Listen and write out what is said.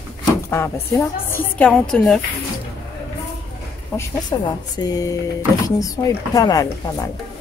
Ah bah c'est là, 6,49. Franchement, ça va. La finition est pas mal, pas mal.